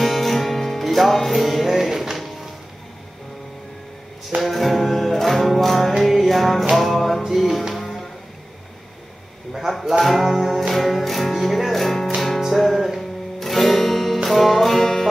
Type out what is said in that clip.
D dog มีให้ เธอเอาไว้ยามอ่อน G เห็นไหมครับลา E minor เธอ เห็นท้อง